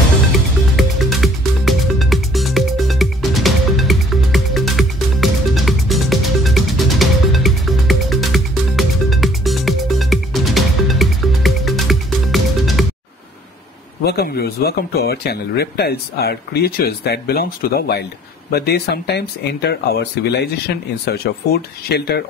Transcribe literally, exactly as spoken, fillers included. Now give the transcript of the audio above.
Welcome viewers, welcome to our channel. Reptiles are creatures that belongs to the wild, but they sometimes enter our civilization in search of food, shelter